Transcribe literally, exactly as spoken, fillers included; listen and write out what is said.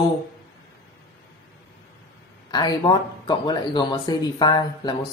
a i Bot cộng với lại giê em xê DeFi là một.